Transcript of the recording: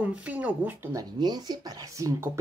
Con fino gusto nariñense para 5